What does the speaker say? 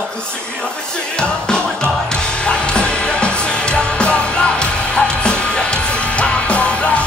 I can see, I'm going blind. I can see, I'm going blind. I can see, I'm going blind.